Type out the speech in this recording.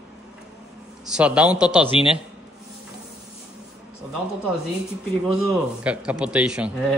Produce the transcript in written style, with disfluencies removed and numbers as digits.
Só dá um totozinho, né? Só dá um totozinho que perigoso. Capotation. É.